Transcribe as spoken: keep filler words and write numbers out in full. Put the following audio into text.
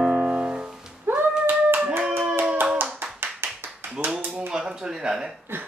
무궁화 삼천리는 안 해?